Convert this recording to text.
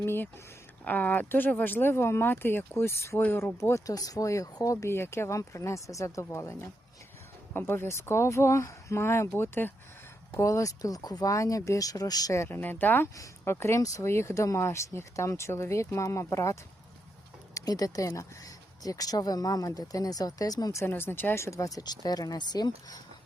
Дуже важливо мати якусь свою роботу, своє хобі, яке вам принесе задоволення. Обов'язково має бути коло спілкування більш розширене, да? Окрім своїх домашніх, там чоловік, мама, брат і дитина. Якщо ви мама дитини з аутизмом, це не означає, що 24 на 7.